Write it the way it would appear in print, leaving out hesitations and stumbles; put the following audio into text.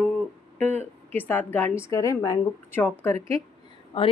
Fruit के साथ garnish करें, मैंगो चॉप करके। और।